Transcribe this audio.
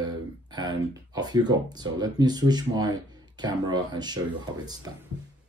And off you go. So let me switch my camera and show you how it's done.